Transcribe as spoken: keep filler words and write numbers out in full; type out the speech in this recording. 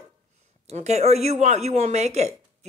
Okay, or you won't, you won't make it.